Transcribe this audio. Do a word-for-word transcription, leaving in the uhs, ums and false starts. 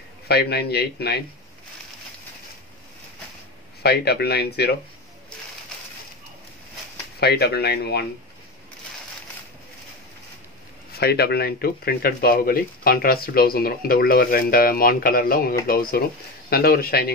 Five nine eight nine, five double nine zero, five double nine one, five double nine two. Printed Baahubali contrast blouse வந்துடும். இந்த உள்ள வர்ற இந்த மான் கலரில் உங்களுக்கு ப்ளவுஸ் வரும். நல்ல ஒரு ஷைனிங்.